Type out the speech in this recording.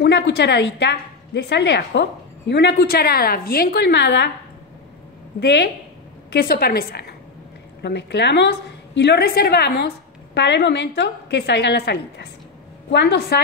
Una cucharadita de sal de ajo y una cucharada bien colmada de queso parmesano. Lo mezclamos y lo reservamos para el momento que salgan las alitas. Cuando